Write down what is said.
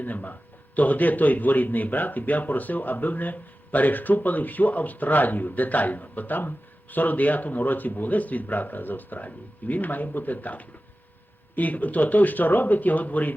Нема. Тогди той дворідний брат, і я просив, аби вони перещупали всю Австралію детально, бо там в 49-му році був лист від брата з Австралії, і він має бути там. І то той, що робить його дворідний,